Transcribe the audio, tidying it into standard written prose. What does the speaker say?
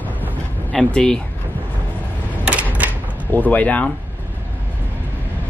Empty all the way down.